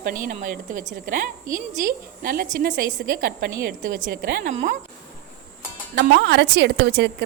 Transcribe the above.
பண்ணி நம்ம எடுத்து வச்சுருக்கிறேன். இஞ்சி நல்ல சின்ன சைஸுக்கு கட் பண்ணி எடுத்து வச்சுருக்கிறேன். நம்ம அரைச்சி எடுத்து வச்சுருக்கிற.